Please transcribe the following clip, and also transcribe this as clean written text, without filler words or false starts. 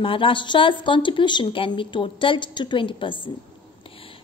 Maharashtra's contribution can be totaled to 20%.